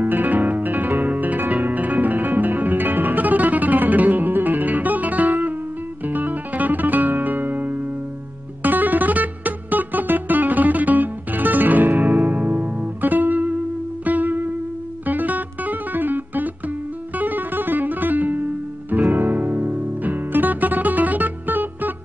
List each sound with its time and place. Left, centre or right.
0.0 s music: right
15.0 s guitar: right
19.1 s music: right